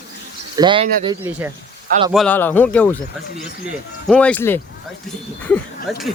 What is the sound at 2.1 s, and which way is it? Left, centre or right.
Speech, centre.